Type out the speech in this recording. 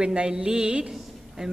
When they lead and